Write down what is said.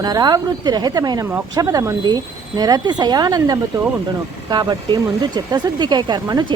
పునరావృత్తి రహితమైన మోక్షపదముంది నిరతిశయానందముతో ఉండును. కాబట్టి ముందు చిత్తశుద్ధికై కర్మను.